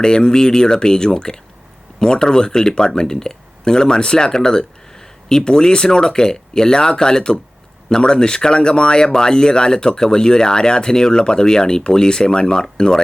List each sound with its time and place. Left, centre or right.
0.0 s speech: centre